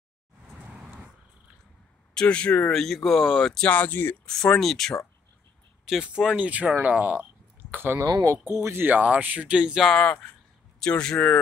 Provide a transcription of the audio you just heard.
这是一个家具 furniture，这 furniture 呢，可能我估计啊是这家就是。